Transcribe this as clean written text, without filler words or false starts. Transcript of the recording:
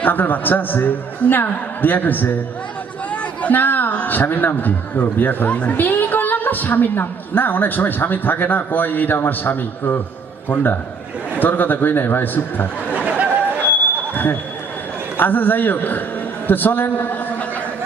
আপনার বাচ্চা আছে? না। বিয়া করছে? না। স্বামীর নাম কি? ও বিয়া করেন না? বিয়ে করলাম না, স্বামীর নাম। না, অনেক সময় স্বামী থাকে না, কয় এইটা আমার স্বামী। ও কোনটা? তোর কথা কই নাই ভাই, চুপ থাক। আচ্ছা যাই হোক, তো চলেন।